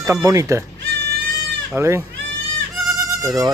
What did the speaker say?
Tan bonita, ¿vale? Pero